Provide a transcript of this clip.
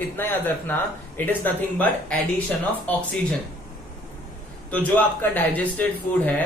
इतना याद रखना, it is nothing but addition of oxygen. तो जो आपका डाइजेस्टेड फूड है।